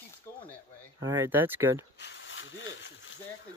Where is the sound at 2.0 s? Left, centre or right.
Left.